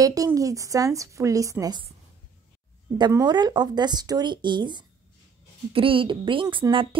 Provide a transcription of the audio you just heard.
Hating his son's foolishness. The moral of the story is, greed brings nothing.